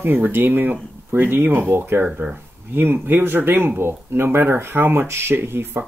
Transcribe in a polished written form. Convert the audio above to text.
Redeemable character. He was redeemable, no matter how much shit he fucking.